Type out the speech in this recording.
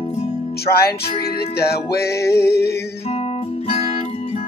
Try and treat it that way.